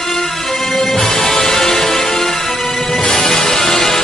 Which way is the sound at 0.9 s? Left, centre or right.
Left.